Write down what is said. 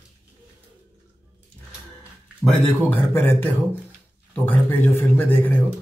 भाई देखो, घर पे रहते हो तो घर पे जो फिल्में देख रहे हो।